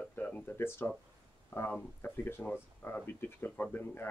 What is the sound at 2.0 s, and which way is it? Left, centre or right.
Speech, left.